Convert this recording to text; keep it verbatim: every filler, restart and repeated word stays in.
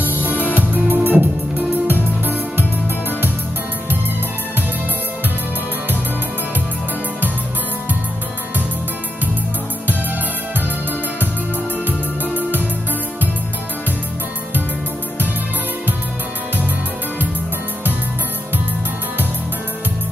(no speech)